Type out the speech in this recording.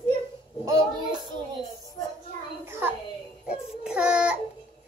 And you see this cup.